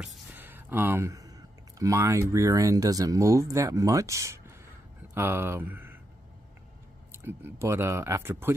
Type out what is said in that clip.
My rear end doesn't move that much, but after putting